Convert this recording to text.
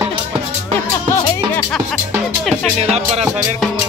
Ya tiene edad para saber cómo.